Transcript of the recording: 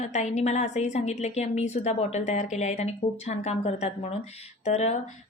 ताईंनी मला असंही सांगितलं की मी सुद्धा बॉटल तयार केले आहेत आणि खूप छान काम करतात म्हणून. तर.